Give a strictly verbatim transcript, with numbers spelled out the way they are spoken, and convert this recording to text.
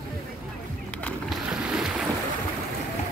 (no speech)